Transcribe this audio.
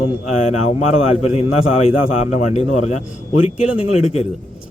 അവന്മാരുടെ താല്പര്യം ഇന്നാ സാറേ ഇതാ സാറിന്റെ വണ്ടി എന്ന് പറഞ്ഞാൽ ഒരിക്കലും നിങ്ങൾ എടുക്കരുത്.